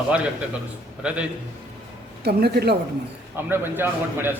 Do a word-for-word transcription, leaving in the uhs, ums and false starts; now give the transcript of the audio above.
આભાર વ્યક્ત કરું છું હૃદયથી. તમને કેટલા વોટ મળ્યા? અમને પંચાવન વોટ મળ્યા છે.